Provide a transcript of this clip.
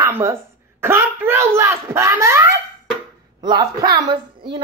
Palmas. Come through, Las Palmas. Las Palmas.